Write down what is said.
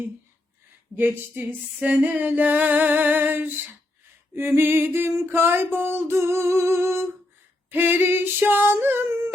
Geçti seneler, ümidim kayboldu, perişanım.